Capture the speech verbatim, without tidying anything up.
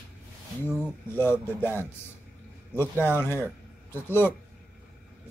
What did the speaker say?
You love to dance. Look down here. Just look.